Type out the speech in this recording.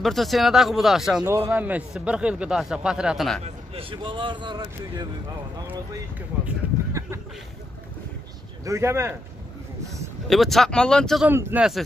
Bir to'senadagi bu daşan, doğru hammasi bir xil daşlar patratına. İşi balardan rakı geldi. Dökeme. Bu çakmallar necha so'm narsa?